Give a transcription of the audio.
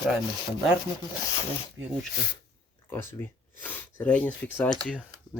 Праймер стандартно тут, в принципі, ручка така собі середня з фіксацією.